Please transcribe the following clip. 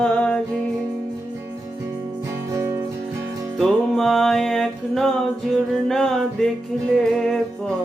তোমায় এক নজর না দেখলে।